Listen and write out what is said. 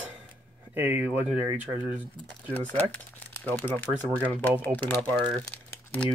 A Legendary Treasures Genesect to open up first, and we're going to both open up our Mew.